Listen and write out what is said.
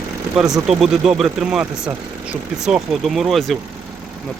Тепер зато буде добре триматися, щоб підсохло до морозів. На